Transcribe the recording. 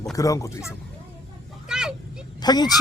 뭐 그런 것도 있었고. 팽이치.